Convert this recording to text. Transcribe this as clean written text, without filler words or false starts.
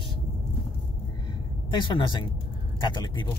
Thanks for nothing, Catholic people.